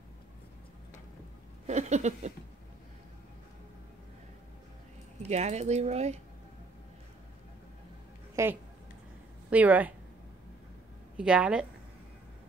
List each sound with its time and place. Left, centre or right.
1.7 s a sound: right
5.3 s speech: right
8.4 s a woman's voice: centre
11.1 s a woman's voice: centre